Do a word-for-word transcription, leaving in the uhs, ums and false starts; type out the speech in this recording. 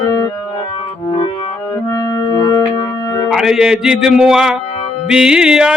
আরে এজিদ মুয়া বিয়া।